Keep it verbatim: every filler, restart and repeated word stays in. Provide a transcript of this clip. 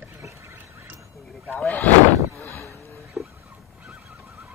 Pinggir kawe.